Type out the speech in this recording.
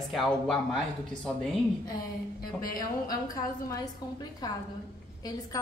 Que é algo a mais do que só dengue. É um caso mais complicado. Eles